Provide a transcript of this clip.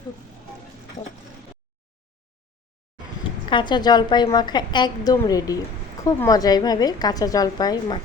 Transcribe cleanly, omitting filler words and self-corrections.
কাঁচা জলপাই মাখা একদম রেডি। খুব মজা এইভাবে কাঁচা জলপাই মাখা।